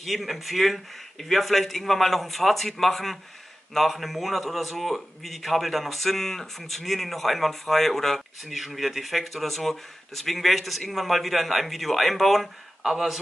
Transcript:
Jedem empfehlen. Ich werde vielleicht irgendwann mal noch ein Fazit machen, nach einem Monat oder so, wie die Kabel dann noch sind, funktionieren die noch einwandfrei oder sind die schon wieder defekt oder so. Deswegen werde ich das irgendwann mal wieder in einem Video einbauen, aber so.